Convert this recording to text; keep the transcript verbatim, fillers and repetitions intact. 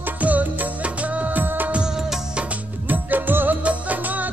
सोच मिठा, मूंखे मोहब्बत।